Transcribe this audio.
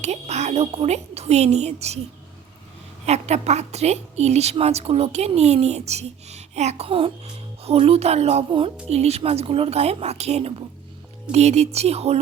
ভালো করে ধুয়ে নিয়েছি। একটা পাত্রে ইলিশ মাছগুলোকে নিয়ে নিয়েছি। এখন হলুদ আর লবণ ইলিশ মাছগুলোর গায়ে মাখিয়ে নেব। দিয়ে দিচ্ছি হলুদ।